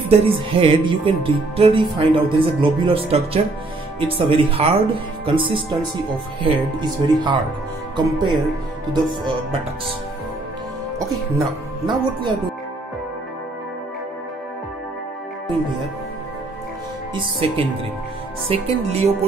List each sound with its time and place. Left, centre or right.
0.2 s speech: centre
11.0 s speech: centre
17.4 s speech: right